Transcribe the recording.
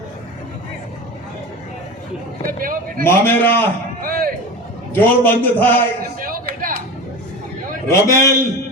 મામેરા જોર બંધ થાય. રમેલ.